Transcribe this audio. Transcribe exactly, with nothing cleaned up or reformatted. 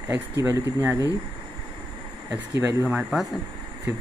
X की value कितनी आ गई, एक्स की वैल्यू हमारे पास।